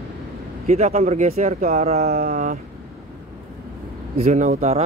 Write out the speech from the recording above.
Kita akan bergeser ke arah zona utara.